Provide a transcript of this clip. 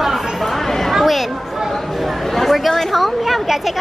When? We're going home? Yeah, we got to take